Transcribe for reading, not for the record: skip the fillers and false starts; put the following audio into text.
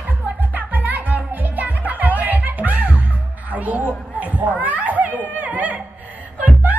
ตำรวจก็จับไปเลยอีกอย่างก็ทำแบบนี้กันป้า เอารู้ไอ้พ่อเว้ยลูก คุณป้า